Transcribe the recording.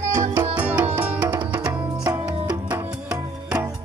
(no speech)